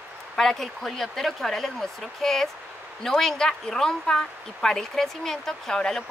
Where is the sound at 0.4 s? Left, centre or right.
Centre.